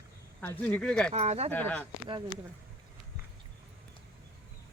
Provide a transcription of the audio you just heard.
अजून इकडे काय? हा, जा तिकडे, जा अजून तिकडे.